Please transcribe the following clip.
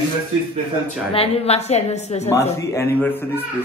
Special চা। মাসি anniversary. মাসি অ্যানিভার্সারি।